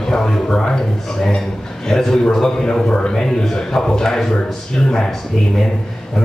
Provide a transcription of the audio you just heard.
Kelly O'Brien's, and as we were looking over our menus, a couple guys wearing ski masks came in, and